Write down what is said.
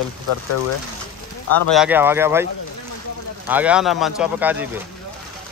Help करते हुए। आना भाई, आ गया, आ गया भाई, आ गया ना मंचवा पर का जीबे।